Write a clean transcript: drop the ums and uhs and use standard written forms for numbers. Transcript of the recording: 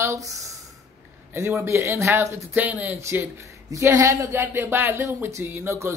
And you want to be an in-house entertainer and shit, you can't have no goddamn body living with you, you know, because